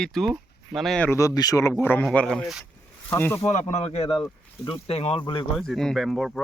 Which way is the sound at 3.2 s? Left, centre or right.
Left.